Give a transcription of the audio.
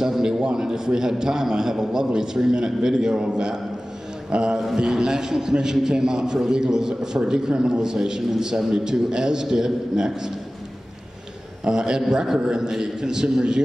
71, and if we had time, I have a lovely 3-minute video of that. The National Commission came out for decriminalization in 72, as did, next, Ed Brecher and the Consumers